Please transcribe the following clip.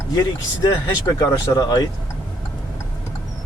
Diğer ikisi de hatchback araçlara ait.